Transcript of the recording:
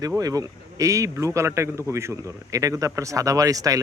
দেবো। এবং এই ব্লু কালারটা কিন্তু খুবই সুন্দর, এটা কিন্তু আপনার সাদাবাহার স্টাইল।